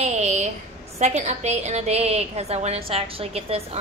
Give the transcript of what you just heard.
Hey, second update in a day because I wanted to actually get this